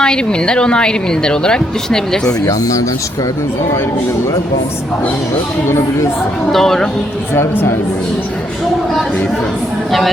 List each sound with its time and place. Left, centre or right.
0.0 s a woman's voice: centre
2.5 s speech: left
5.6 s speech: left
6.5 s speech: centre
7.3 s speech: left